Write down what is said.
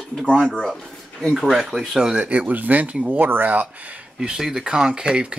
The grinder up incorrectly so that it was venting water out. You see the concave.